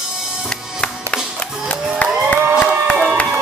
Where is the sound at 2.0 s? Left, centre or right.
Left.